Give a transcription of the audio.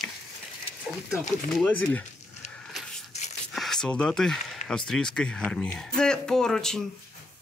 Вот так вот вылазили солдаты австрийской армии. Це поручень.